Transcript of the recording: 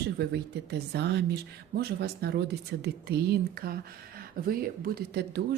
Ви вийдете заміж, може, у вас народиться дитинка, ви будете дуже.